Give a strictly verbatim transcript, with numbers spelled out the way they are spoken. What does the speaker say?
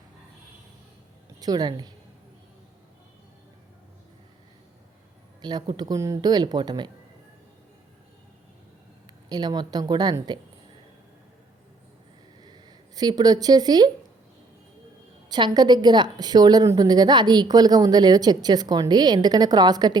చూడండి, ఇలా కుట్టుకుంటూ వెళ్ళిపోవటమే. ఇలా మొత్తం కూడా అంతే. సో ఇప్పుడు వచ్చేసి చంక దగ్గర షోల్డర్ ఉంటుంది కదా, అది ఈక్వల్గా ఉందో లేదో చెక్ చేసుకోండి. ఎందుకంటే క్రాస్ కటింగ్.